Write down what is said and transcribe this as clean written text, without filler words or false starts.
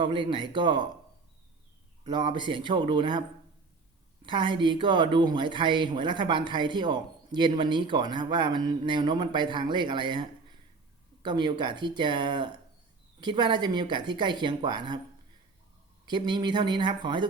อบเลขไหนก็ ลองเอาไปเสี่ยงโชคดูนะครับ ถ้าให้ดีก็ดูหวยไทยหวยรัฐบาลไทยที่ออกเย็นวันนี้ก่อนนะครับ ว่ามันแนวโน้มมันไปทางเลขอะไรฮะ ก็มีโอกาสที่จะ คิดว่าน่าจะมีโอกาสที่ใกล้เคียงกว่านะครับ คลิปนี้มีเท่านี้นะครับ ขอให้ทุก